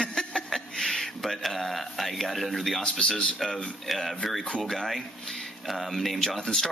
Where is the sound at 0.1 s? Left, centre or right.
Centre.